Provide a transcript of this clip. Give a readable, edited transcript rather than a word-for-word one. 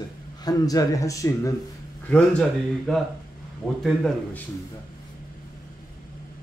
한 자리 할 수 있는 그런 자리가 못 된다는 것입니다.